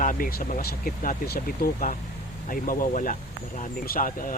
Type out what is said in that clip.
Maraming sa mga sakit natin sa bituka ay mawawala. Maraming sa